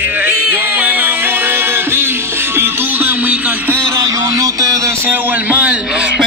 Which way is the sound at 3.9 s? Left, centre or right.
Right.